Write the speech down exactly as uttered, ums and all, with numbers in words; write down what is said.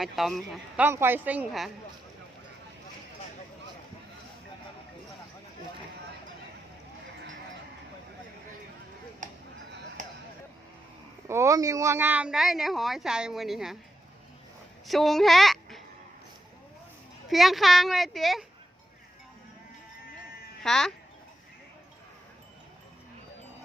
ต้อมค่ะต้อมควายซิ่งค่ะ โอ้มีงัวงามได้ในหอยใส่มือนี่ค่ะ สูงแท้ เพียงคางเลยติ ค่ะ